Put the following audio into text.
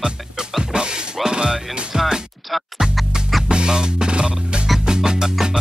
In time.